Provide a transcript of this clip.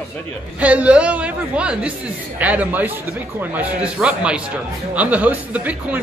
Hello, everyone. This is Adam Meister, the Bitcoin Meister, Disrupt Meister. I'm the host of the Bitcoin